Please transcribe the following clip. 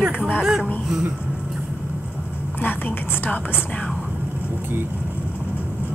You'd come back for me. Nothing can stop us now. Okay.